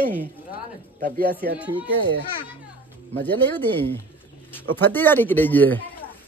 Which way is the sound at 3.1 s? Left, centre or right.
Centre.